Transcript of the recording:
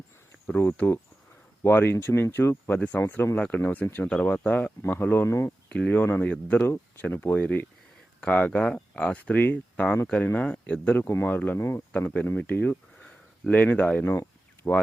Ruth. వారు ఇంచుమించు 10 సంవత్సరములు అక్కడ నివసించిన తర్వాత మహలోను కిల్యోనను ఇద్దరు చనిపోయిరి. కాగా ఆ స్త్రీ తాను కనిన ఇద్దరు కుమారులను తన పెనిమిటియు లేనిదాయెను.